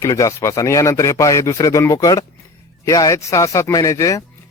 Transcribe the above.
किलोच्या आसपास. आणि यानंतर हे पहा, हे दुसरे दोन बोकड, हे आहेत 6-7 महिन्याचे.